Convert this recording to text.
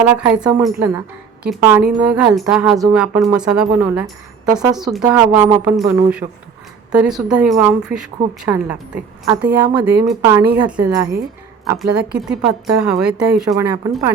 मसाला खायचा म्हटलं ना की पाणी न घालता हा जो आपण मसाला बनवला तसाचसुद्धा हा वाम आपण बनवू शकतो, तरीसुद्धा ही वाम फिश खूप छान लागते. आता यामध्ये मी पाणी घातलेलं आहे. आपल्याला किती पातळ हवं आहे त्या हिशोबाने आपण पाणी.